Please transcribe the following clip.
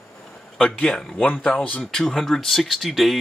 Again, 1,260 days.